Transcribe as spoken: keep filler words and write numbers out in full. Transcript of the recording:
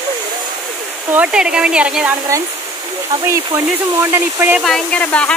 Photo എടുക്കാൻ വേണ്ടി ഇറങ്ങിയതാണ് ഫ്രണ്ട്സ്. അപ്പൊ ഈ പൊന്നൂസ് മോണ്ടൻ ഇപ്പോഴേ ഭയങ്കര ബഹ.